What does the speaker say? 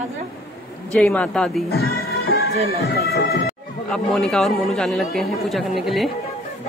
जय माता दी। जय माता दी। अब मोनिका और मोनू जाने लग गए हैं पूजा करने के लिए।